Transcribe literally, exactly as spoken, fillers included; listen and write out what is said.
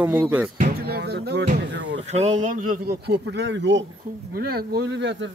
Болу керек. Каналдарын түзетуге көпірлер жоқ. Міне, ойылып жатыр.